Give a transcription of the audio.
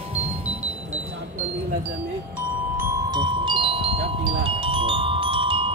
சாப்பிட்டு வந்தீங்களா சாமி? சாப்பிட்டீங்களா?